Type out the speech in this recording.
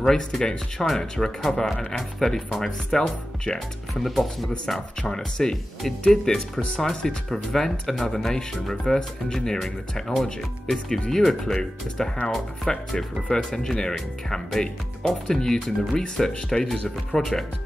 Raced against China to recover an F-35 stealth jet from the bottom of the South China Sea. It did this precisely to prevent another nation reverse engineering the technology. This gives you a clue as to how effective reverse engineering can be. Often used in the research stages of a project,